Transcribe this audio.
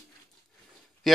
The